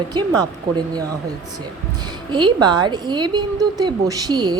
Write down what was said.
মাপ করে নেওয়া হয়েছে। এইবার এ বিন্দুতে বসিয়ে।